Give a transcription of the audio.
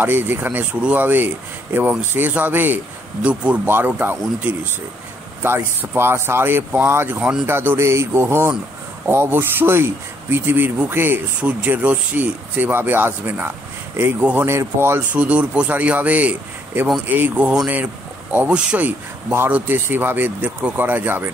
যেখানে শুরু হবে এবং শেষ হবে দুপুর 12টা 29-এ। তাই 5.5 ঘন্টা ধরে এই গ্রহণ অবশ্যই পৃথিবীর বুকে সূর্যের রশ্মি সেভাবে আসবে না। এই গ্রহণের ফল সুদূর প্রসারী হবে এবং এই গ্রহণের অবশ্যই ভারতে সেভাবে লক্ষ্য করা যাবে।